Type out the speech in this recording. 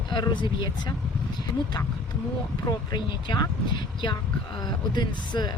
Розіб'ється. Тому так, тому про прийняття як один з